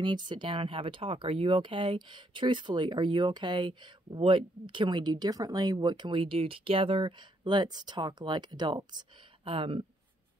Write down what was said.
We need to sit down and have a talk. Are you okay? Truthfully, are you okay? What can we do differently? What can we do together? Let's talk like adults.